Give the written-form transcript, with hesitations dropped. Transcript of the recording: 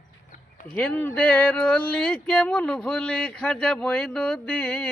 হিন্দের অলি কেমন ভুলি খাজা মঈনুদ্দিন।